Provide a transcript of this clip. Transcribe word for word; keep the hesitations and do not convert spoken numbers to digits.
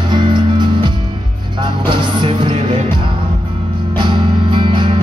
К нам в гости прилетал.